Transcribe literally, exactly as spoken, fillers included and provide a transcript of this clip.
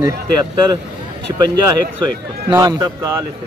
तिहत्तर छपंजा एक सौ एक। नाम? WhatsApp call.